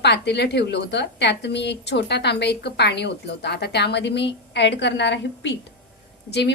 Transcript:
पातेलं ठेवलं होतं, त्यात मी एक छोटा तांब्या इतकं पाणी ओतलं होतं. आता त्यामध्ये मी ॲड करणार आहे पीठ, जे मी.